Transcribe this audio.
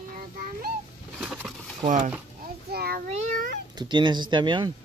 Yo también. ¿Cuál? Este avión. ¿Tú tienes este avión?